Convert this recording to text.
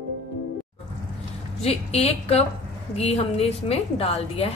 ये 1 कप घी हमने इसमें डाल दिया।